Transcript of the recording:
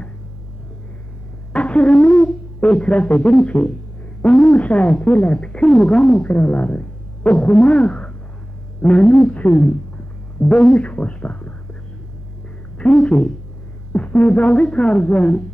Açığını etiraf edim ki, onun müşayiəti ilə bütün muğam operaları oxumaq mənim üçün böyük xoşbəxtlikdir. Çünki istedadlı tarzın.